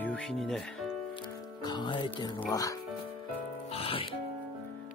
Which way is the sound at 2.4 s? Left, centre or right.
Centre.